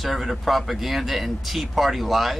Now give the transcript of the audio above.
Conservative propaganda and Tea Party lies.